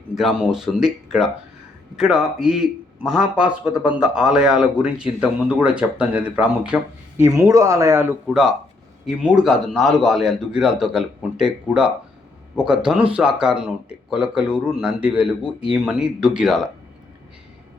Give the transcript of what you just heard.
గ్రామం వస్తుంది. ఇక్కడ ఈ మహాపాశుపత బంధ ఆలయాల గురించి ఇంతకుముందు కూడా చెప్తాను జరిగింది ప్రాముఖ్యం. ఈ మూడు ఆలయాలు కూడా, ఈ మూడు కాదు నాలుగు ఆలయాలు దుగ్గిరాలతో కలుపుకుంటే కూడా ఒక ధనుస్సు ఆకారంలో ఉంటాయి. కొలకలూరు, నందివెలుగు, ఈమని, దుగ్గిరాల.